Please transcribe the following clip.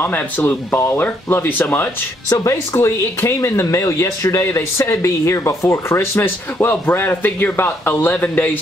Absolute baller. Love you so much. So basically, it came in the mail yesterday. They said it'd be here before Christmas. Well, Brad, I think you're about 11 days